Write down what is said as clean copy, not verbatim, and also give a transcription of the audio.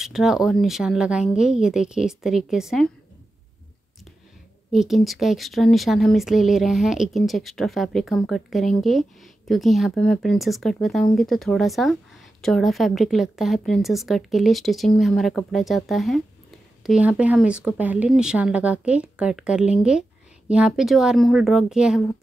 Extra और निशान लगाएंगे। ये देखिए इस तरीके से 1 इंच का एक्स्ट्रा निशान हम इसलिए ले रहे हैं, 1 inch extra fabric हम कट करेंगे क्योंकि यहाँ पे मैं प्रिंसेस कट बताऊंगी तो थोड़ा सा चौड़ा फैब्रिक लगता है प्रिंसेस कट के लिए, स्टिचिंग में हमारा कपड़ा जाता है। तो यहाँ पे हम इसको पहले निशान लगा के कट कर लेंगे। यहाँ पे जो arm hole draw किया है वो।